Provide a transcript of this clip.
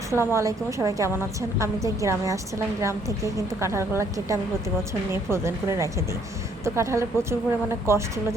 আসসালামু আলাইকুম, সবাই কেমন আছেন? আমি যে গ্রামে আসছিলাম, গ্রাম থেকে কিন্তু কাঁঠালগুলো কেটে আমি প্রতি বছর নিয়ে ফ্রোজেন করে রেখে দিই। তো কাঁঠালের প্রচুর পরিমাণে কষ ছিল।